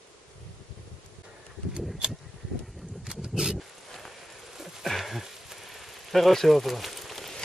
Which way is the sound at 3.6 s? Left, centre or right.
Centre.